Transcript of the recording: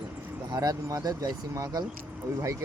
তো হর হর মহাদেব, জয় শ্রী মহাকাল। ওই ভাইকে।